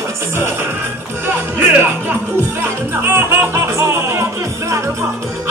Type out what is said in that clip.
Yeah. Who's bad enough? Oh.